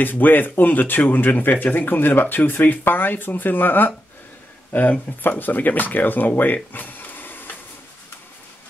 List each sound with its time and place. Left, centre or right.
0.0 s speech: left
5.1 s speech: left